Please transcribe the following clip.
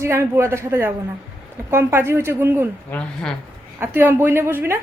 আমি বুড়াদার সাথে যাব না, কম পাজি হয়েছে গুনগুন। আর তুই আমার বই নিয়ে বসবি না?